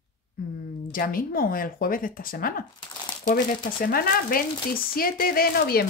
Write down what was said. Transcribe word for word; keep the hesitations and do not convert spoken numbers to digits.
Ya mismo, el jueves de esta semana. Jueves de esta semana, veintisiete de noviembre.